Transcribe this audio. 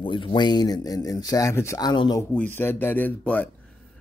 Is Wayne and Savage. I don't know who he said that is, but